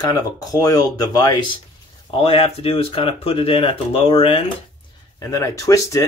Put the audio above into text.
kind of a coiled device. All I have to do is kind of put it in at the lower end, and then I twist it.